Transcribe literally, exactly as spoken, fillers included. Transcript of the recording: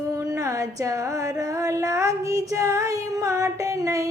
નજર લાગી જાય માટે નહીં.